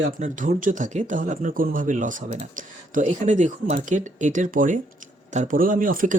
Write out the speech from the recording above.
আপনার ধৈর্য থাকে তাহলে আপনার কোনোভাবে লস হবে না। তো এখানে দেখুন মার্কেট এটার পরে তারপরেও আমি অপেক্ষা।